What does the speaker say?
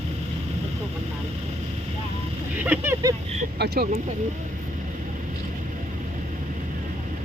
โชคมัน เอาโชคนำเพิ่น